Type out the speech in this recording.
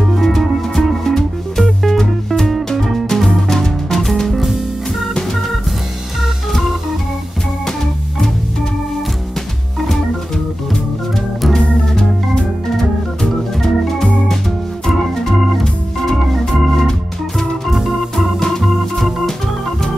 (no speech)